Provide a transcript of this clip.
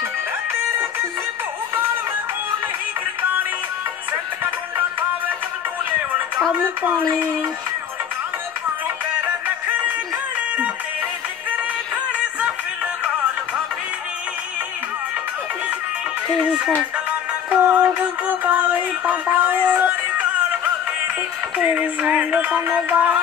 तेरी।